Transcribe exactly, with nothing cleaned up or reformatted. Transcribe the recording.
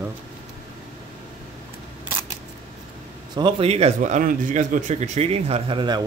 So hopefully you guys, I don't know, did you guys go trick-or-treating? How, how did that work?